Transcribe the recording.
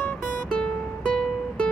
(no speech)